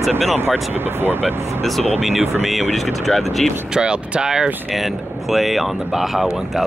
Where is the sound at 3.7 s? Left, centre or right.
Centre.